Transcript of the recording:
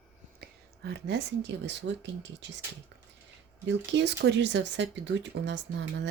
Гарнесенький, високенький чизкейк. Білки, скоріш за все, підуть у нас на.